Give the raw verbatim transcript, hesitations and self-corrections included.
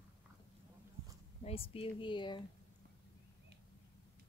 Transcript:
Nice view here.